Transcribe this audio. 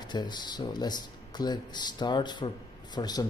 So let's click start for some.